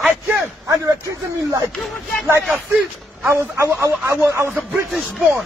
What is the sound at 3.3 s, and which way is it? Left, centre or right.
Speech, right.